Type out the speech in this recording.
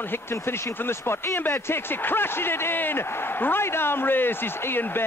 Hickton finishing from the spot. Ian Baird takes it, crashes it in. Right arm raises Ian Baird.